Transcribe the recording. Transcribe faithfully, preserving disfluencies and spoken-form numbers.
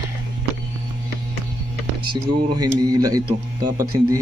Siguro hinila ito. Dapat hindi.